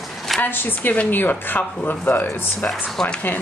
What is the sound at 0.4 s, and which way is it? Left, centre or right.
A woman's voice, left.